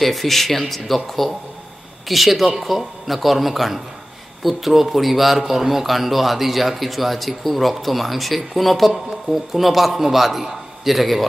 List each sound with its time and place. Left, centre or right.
0.0 s speech: centre